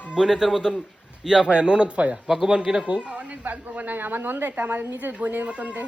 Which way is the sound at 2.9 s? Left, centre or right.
Right.